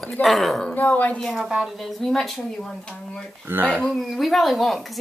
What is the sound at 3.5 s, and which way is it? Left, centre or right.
Speech, right.